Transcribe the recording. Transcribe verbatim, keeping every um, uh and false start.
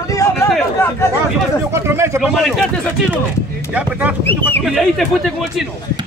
Maletero. Cuatro meses. ¿Lo maleteaste al chino o no? Ya, pero estaba suspendido cuatro meses. Y de ahí te fuiste con el chino.